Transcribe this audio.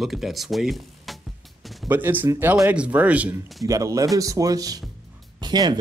Look at that suede. But it's an LX version. You got a leather swoosh, canvas.